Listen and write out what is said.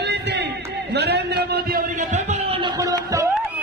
ನರೇಂದ್ರ ಮೋದಿ ಅವರಿಗೆ ಬೆಂಬಲವನ್ನು ಕೊಡುವಂತ.